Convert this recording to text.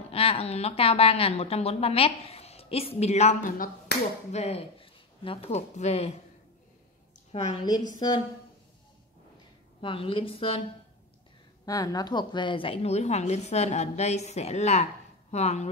À, nó cao 3.143 m. It belong là nó thuộc về Hoàng Liên Sơn. Hoàng Liên Sơn. À, nó thuộc về dãy núi Hoàng Liên Sơn. Ở đây sẽ là Hoàng.